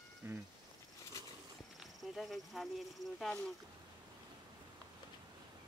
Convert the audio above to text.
Nita kay chali.